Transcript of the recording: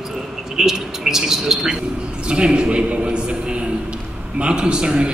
Of the district, 26th District. My name is Ray Bowens, and my concern